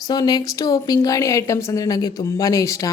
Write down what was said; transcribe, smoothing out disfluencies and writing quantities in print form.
So next ಪಿಂಗಾಣಿ items ಅಂದರೆ ನನಗೆ ತುಂಬಾ ಇಷ್ಟ.